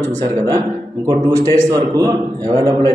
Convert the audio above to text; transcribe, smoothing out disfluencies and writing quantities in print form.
చూసారు కదా, ఇంకో 2 స్టేర్స్ వరకు అవైలబుల్.